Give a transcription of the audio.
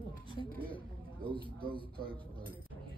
Yeah, those are types like.